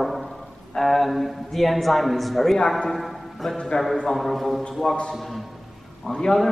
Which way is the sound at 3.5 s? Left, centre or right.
Left.